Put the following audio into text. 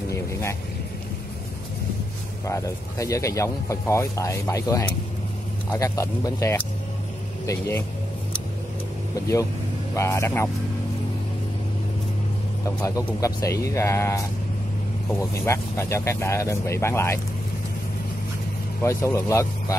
Nhiều hiện nay và được Thế giới cây giống phân phối tại 7 cửa hàng ở các tỉnh Bến Tre, Tiền Giang, Bình Dương và Đắk Nông. Đồng thời có cung cấp sỉ ra khu vực miền Bắc và cho các đơn vị bán lại với số lượng lớn. Và